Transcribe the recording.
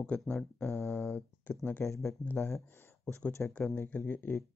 कितना कैशबैक मिला है उसको चेक करने के लिए एक।